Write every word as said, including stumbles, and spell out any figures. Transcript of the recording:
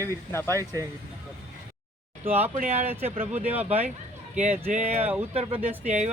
એવી રીતના પાય છે એવી રીતના. તો આપણે આ છે પ્રભુદેવાભાઈ કે જે ઉત્તર પ્રદેશથી આવ્યા.